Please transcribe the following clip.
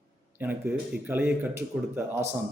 எனக்கு இக்கலையை கற்றுக் கொடுத்த ஆசான்.